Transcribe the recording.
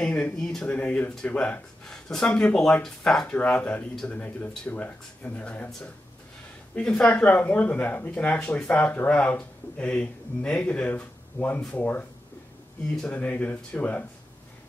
An e to the negative 2x. So some people like to factor out that e to the negative 2x in their answer. We can factor out more than that. We can actually factor out a negative 1/4 e to the negative 2x.